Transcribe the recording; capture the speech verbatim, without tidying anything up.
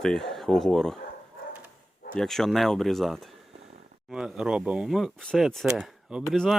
Угору, якщо не обрізати. Ми робимо. Ми все це обрізаємо.